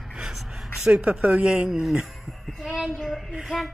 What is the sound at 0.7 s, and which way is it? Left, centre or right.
Speech, centre.